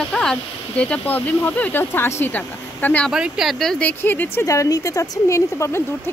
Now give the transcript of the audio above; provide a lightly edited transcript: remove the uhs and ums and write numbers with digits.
টাকা, আর যেটা প্রবলেম হবে ওইটা হচ্ছে 80 টাকা। তো আমি আবার একটু অ্যাড্রেস দেখিয়ে দিচ্ছি, যারা নিতে চাচ্ছেন নিয়ে নিতে পারবেন দূর থেকে।